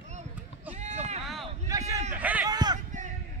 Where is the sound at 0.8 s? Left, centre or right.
Right.